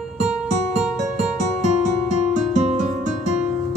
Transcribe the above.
(no speech)